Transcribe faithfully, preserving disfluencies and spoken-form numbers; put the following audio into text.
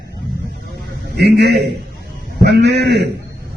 இங்கே பல்வேறு.